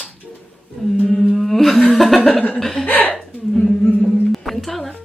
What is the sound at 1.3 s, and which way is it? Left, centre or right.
Humming, centre.